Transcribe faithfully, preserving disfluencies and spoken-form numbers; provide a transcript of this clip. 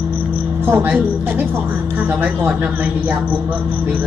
พอกินแต่ไม่พออาบค่ะ สมัยก่อนนะไม่มียาคุมก็มี